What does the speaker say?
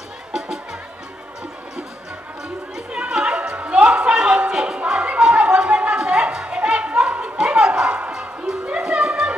বিজনেসে আমার লোকসান হচ্ছে। বাজে কথা বলবেন না স্যার, এটা একদম মিথ্যে কথা। বিজনেসে আপনার